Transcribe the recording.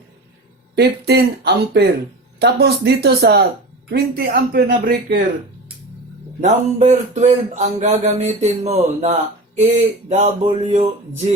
15 ampere. Tapos dito sa 20 ampere na breaker, number 12 ang gagamitin mo na EWG.